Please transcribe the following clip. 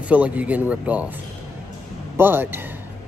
Feel like you're getting ripped off. But